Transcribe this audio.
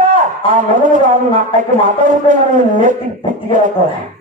ಆ ಮಗಳು ಆಕೆ ಮಾತಾಡುತ್ತೆ ನನಗೆ ನೆತ್ತಿ ಪಿತ್ತಿಗೆ ಆಗ್ತದೆ.